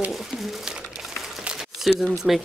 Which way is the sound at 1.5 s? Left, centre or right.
Centre.